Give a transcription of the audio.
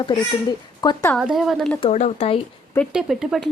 పెరుగుతుంది. కొత్త ఆదాయ వనరులు తోడవుతాయి. పెట్టే పెట్టుబడులు.